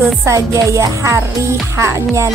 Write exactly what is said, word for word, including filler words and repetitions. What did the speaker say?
Saja ya hari H-nya.